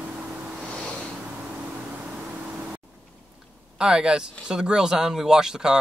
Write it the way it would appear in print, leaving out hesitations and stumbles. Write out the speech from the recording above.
Alright guys, so the grill's on, we washed the car.